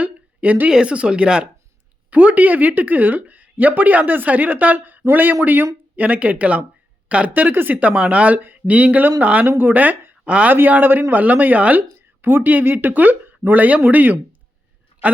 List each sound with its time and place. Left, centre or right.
0.0 s a sound: right
0.7 s speech: centre
2.0 s speech: right
7.8 s speech: right
9.5 s speech: right
10.2 s speech: right
10.5 s speech: right
11.9 s speech: right